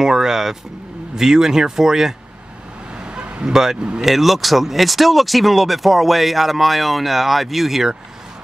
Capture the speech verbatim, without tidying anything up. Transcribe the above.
More uh, view in here for you, but it looks, it still looks even a little bit far away out of my own uh, eye view here.